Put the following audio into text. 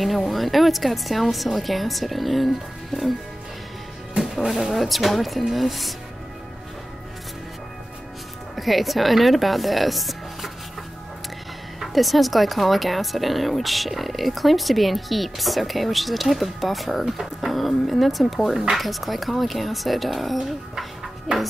One. Oh, it's got salicylic acid in it. So, for whatever it's worth in this. Okay, so a note about this. This has glycolic acid in it, which it claims to be in HEPES, okay, which is a type of buffer. And that's important because glycolic acid is